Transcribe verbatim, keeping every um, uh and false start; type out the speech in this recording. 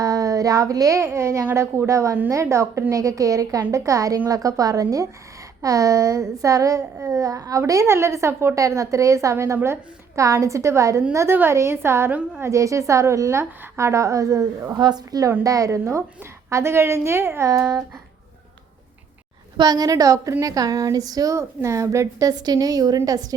രാവിലെ ഞങ്ങളുടെ കൂടെ വന്ന് ഡോക്ടറിനെയൊക്കെ കയറി കണ്ട് കാര്യങ്ങളൊക്കെ പറഞ്ഞ് സാറ് അവിടെയും നല്ലൊരു സപ്പോർട്ടായിരുന്നു. അത്രയും സമയം നമ്മൾ കാണിച്ചിട്ട് വരുന്നത് വരെയും സാറും ജയശ്രീ സാറും എല്ലാം ആ ഡോ ഹോസ്പിറ്റലിലുണ്ടായിരുന്നു. അത് കഴിഞ്ഞ് അപ്പോൾ അങ്ങനെ ഡോക്ടറിനെ കാണിച്ചു. ബ്ലഡ് ടെസ്റ്റിന്, യൂറിൻ ടെസ്റ്റിന്.